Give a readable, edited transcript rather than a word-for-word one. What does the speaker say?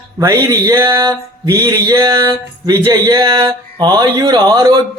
வைரிய வீரிய விஜய ஆயுர் ஆரோக்கிய.